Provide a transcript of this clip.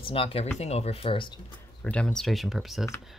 Let's knock everything over first for demonstration purposes.